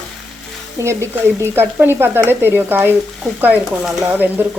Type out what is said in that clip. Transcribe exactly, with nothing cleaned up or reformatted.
நீங்கள் இப்படி இப்படி கட் பண்ணி பார்த்தாலே தெரியும் காய் குக் ஆகிருக்கும், நல்லா வெந்திருக்கும்.